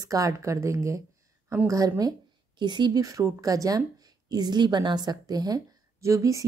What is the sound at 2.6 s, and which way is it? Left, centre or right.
Speech, right.